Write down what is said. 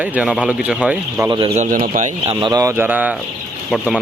যেন ভালো কিছু হয়, ভালো রেজাল্ট যেন পাই। আপনারাও যারা বর্তমান।